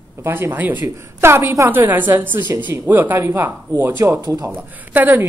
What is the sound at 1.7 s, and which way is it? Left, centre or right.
A woman's voice, right.